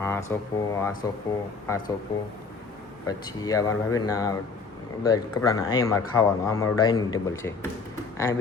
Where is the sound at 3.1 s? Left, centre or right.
Centre.